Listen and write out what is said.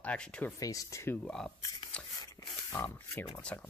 Actually, to her phase 2 up. Here, one second.